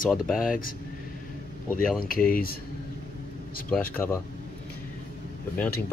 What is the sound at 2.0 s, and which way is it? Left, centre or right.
Speech, left.